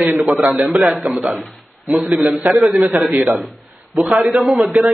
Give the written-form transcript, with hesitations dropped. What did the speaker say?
ይሄን እንቆጥራለን ብለው ያስቀምጣሉ። ሙስሊም ለምሳሌ በዚህ መሰረት ይሄዳሉ። ቡኻሪ ደግሞ መገናኛ